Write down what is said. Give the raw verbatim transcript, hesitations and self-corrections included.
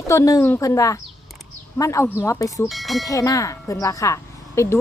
ตัวหนึ่งเพิ่นว่า มันเอาหัวไปซุบคันแท่หน้าเพิ่นว่าค่ะ ไปดุ